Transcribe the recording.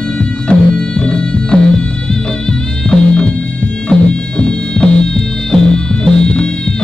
(no speech)